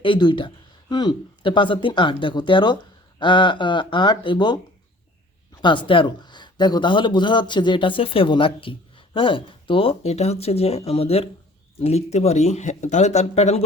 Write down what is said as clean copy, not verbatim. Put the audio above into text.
এই দুইটা। তো 5 আর 3 8, দেখো 13, 8 এবং 5 13। দেখো তাহলে বোঝা যাচ্ছে যে এটা হচ্ছে ফিবোনাচ্চি। হ্যাঁ, তো এটা হচ্ছে যে আমাদের লিখতে পারি, হ্যাঁ, তাহলে তার প্যাটার্নগুলো।